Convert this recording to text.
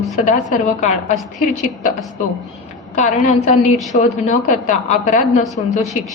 सदा सर्व काळ अस्थिर चित्त असतो. कारणांचा नीट शोध न करता अपराध नसून जो शिक्षा.